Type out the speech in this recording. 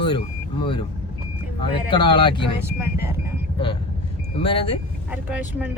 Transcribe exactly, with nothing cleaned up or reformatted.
വരും, ഉമ്മ വരും. അഴക്കട ആളാക്കി. ഉമ്മേനത്. ആർക്കും വിഷമമുണ്ട്.